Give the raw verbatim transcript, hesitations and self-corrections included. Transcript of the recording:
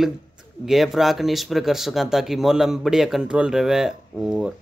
Gap रखने spray कर सका ताकि मोला में बढ़िया कंट्रोल रहे। और।